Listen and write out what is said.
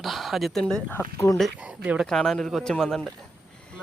അജിത്തുണ്ട്, ഹക്കുണ്ട്. ഇവിടെ കാണാനൊരു കൊച്ചും വന്നിട്ടുണ്ട്.